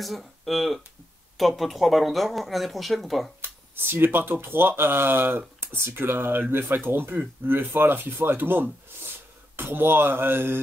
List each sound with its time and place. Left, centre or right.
0.0 s speech: centre
3.3 s speech: right